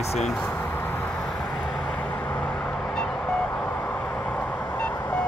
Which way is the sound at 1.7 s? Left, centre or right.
Centre.